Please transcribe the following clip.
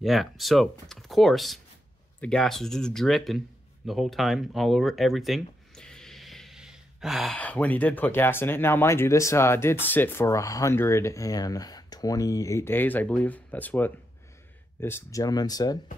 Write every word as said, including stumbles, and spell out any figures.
Yeah, so of course, the gas was just dripping the whole time, all over everything. When he did put gas in it. Now, mind you, this uh, did sit for a hundred and twenty-eight days, I believe. That's what this gentleman said.